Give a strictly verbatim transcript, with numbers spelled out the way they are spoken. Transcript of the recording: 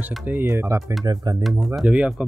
सकते हैं ये आपका पेन ड्राइव का नेम होगा। जब भी आपका।